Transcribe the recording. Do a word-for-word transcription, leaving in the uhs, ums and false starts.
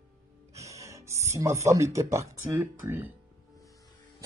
Si ma femme était partie, puis...